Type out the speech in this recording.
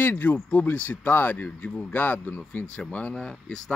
Vídeo publicitário divulgado no fim de semana está